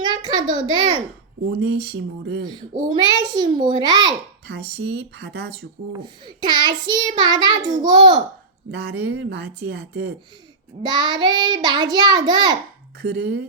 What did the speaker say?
생각하거든 오네시모를 오네시모를 다시 받아주고 다시 받아주고 나를 맞이하듯 나를 맞이하듯 그를.